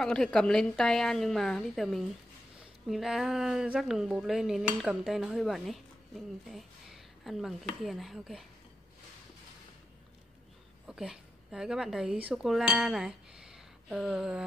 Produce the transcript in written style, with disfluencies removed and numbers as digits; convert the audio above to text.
Bạn có thể cầm lên tay ăn, nhưng mà bây giờ mình đã rắc đường bột lên nên cầm tay nó hơi bẩn ấy. Mình sẽ ăn bằng cái thìa này. Ok. Ok. Đấy, các bạn thấy sô cô la này.